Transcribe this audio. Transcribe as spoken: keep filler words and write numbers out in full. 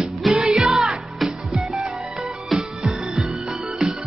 New York!